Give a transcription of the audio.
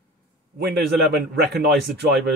Windows 11 recognized the drivers.